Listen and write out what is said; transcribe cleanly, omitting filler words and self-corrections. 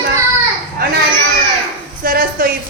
અનાનસ. સરસ. તો એ.